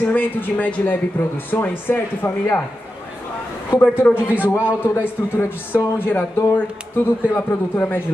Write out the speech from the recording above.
De Mad Lab Produções, certo, família? Cobertura audiovisual, toda a estrutura de som, gerador, tudo pela produtora Mad.